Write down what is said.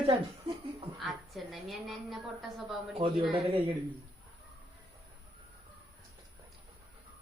അച്ഛൻ തന്നെ എന്നെ പൊട്ട സ്വഭാവം. കൊതിയോടെ കൈ കടിക്കും.